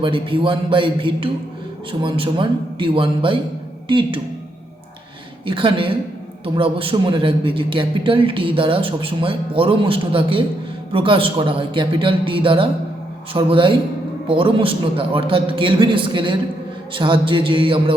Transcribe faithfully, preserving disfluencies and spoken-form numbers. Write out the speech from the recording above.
পারি V one by V two সমান সমান T one by T two। এখানে তোমরা অবশ্যই মনে রাখবে যে ক্যাপিটাল টি দ্বারা সবসময় পরম উষ্ণতাকে প্রকাশ করা হয়। ক্যাপিটাল টি দ্বারা সর্বদাই পরম উষ্ণতা, অর্থাৎ কেলভিন স্কেলের সাহায্যে যেই আমরা।